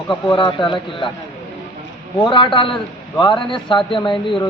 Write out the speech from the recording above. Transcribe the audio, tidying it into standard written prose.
ఒక పోరాటాల కిల్లా. పోరాటాల ద్వారానే సాధ్యమైంది ఈరోజు.